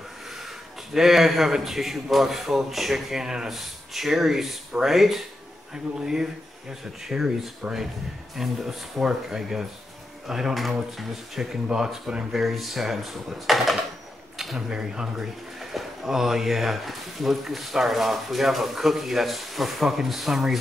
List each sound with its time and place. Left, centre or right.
0.9 s speech: centre
7.6 s speech: right
8.4 s speech: centre
11.6 s speech: centre
12.3 s speech: centre
14.7 s speech: centre